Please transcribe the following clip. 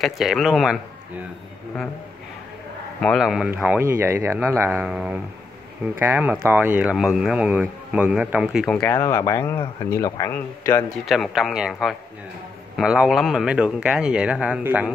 Cá chẽm đúng không anh? Đó. Mỗi lần mình hỏi như vậy thì anh nói là con cá mà to vậy là mừng á mọi người, mừng á, trong khi con cá đó là bán hình như là khoảng chỉ trên 100 ngàn thôi. Mà lâu lắm mình mới được con cá như vậy đó hả anh Tặng?